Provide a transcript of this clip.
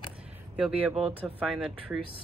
You'll be able to find the true